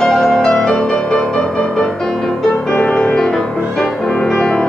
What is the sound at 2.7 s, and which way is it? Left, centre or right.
Music, left.